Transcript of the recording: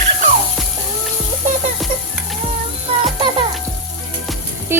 ಈ